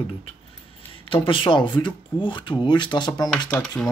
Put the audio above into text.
Produto. Então, pessoal, vídeo curto hoje, tá? Só para mostrar aqui o